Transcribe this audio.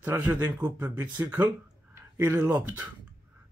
Traže da im kupe bicikl ili loptu.